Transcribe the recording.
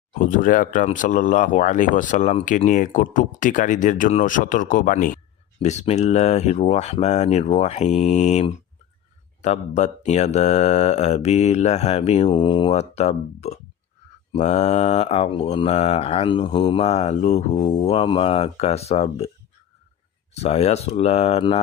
হুজুরে আকরাম সাল্লাল্লাহু আলাইহি ওয়াসাল্লামকে নিয়ে কটূক্তিকারীদের জন্য সতর্কবাণী। বিসমিল্লাহির রহমানির রহিম। তাব্বাত ইয়াদা আবি লাহাবিন ওয়া তাব, মা আগনা আনহু মালুহু ওয়া মা কাসাব, সায়াসলা।